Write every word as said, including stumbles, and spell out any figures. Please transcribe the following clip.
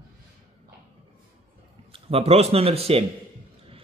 Вопрос номер семь.